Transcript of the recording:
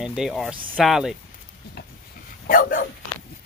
And they are solid.